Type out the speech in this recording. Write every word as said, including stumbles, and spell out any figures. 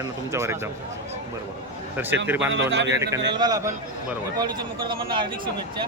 तुमच्यावर एकदम बरोबर. तर शेतकरी बांधवांनो, या ठिकाणी आपण बरोबर. दीपावलीच्या मुकरदमांना हार्दिक शुभेच्छा.